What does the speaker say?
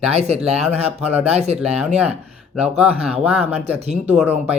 ได้เสร็จแล้วนะครับ พอเราได้เสร็จแล้วเนี่ยเราก็หาว่ามันจะทิ้งตัวลงไป